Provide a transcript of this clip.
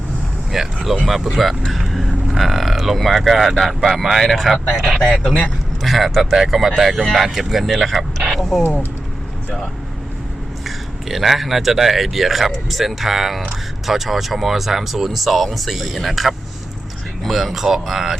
เนี่ยลงมาปุ๊บก็ ลงมาก็ด่านป่าไม้นะครับ แตกก็แตกตรงเนี้ย แต่แตกก็มาแตกตรงด่านเก็บเงินนี่แหละครับ โอ้โห ยอด โอเคนะ น่าจะได้ไอเดียครับ เส้นทางทชชม 3024 นะครับ เมืองคอ